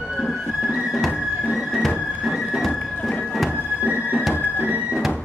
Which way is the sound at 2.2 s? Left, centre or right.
Centre.